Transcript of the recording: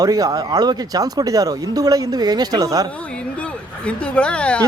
ಅವರಿಗೆ ಆಳ್ವಕ್ಕೆ ಚಾನ್ಸ್ ಕೊಟ್ಟಿದ್ದಾರೆ ಹಿಂದೂಗಳೇ, ಹಿಂದೂ ಎಗೇನ್ಸ್ಟ್ ಅಲ್ಲ ಸರ್? ಹಿಂದೂಗಳೇ.